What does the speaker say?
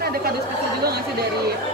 Ada kado spesial juga nggak sih dari?